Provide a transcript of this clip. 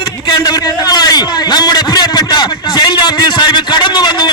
ായി നമ്മുടെ പ്രിയപ്പെട്ട സൈനുലാബ്ദീൻ സാഹിബ് കടന്നു വന്നു.